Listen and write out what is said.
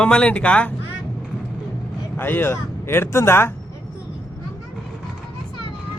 అమ్మమ్మ ఇంటికా? అయ్యో, ఎడుతుందా?